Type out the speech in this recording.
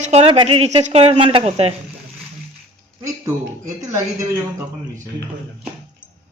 করার, battery recharge করার মালটা কোথায়? এই তো, এতে লাগিয়ে দেবে যখন তখন রিচার্জ।